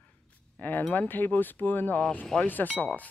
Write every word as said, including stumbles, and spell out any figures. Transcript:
And one tablespoon of oyster sauce.